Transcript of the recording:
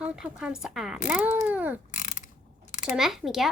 ห้องทำความสะอาดนะ ใช่ไหมมิเกล?